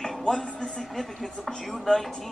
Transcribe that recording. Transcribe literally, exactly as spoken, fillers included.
What is the significance of June nineteenth?